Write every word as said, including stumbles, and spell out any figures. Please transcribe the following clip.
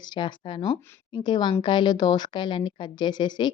చేస్తాను. ఇంక ఈ వంకాయలు, దోసకాయలు అన్నీ కట్ చేసేసి.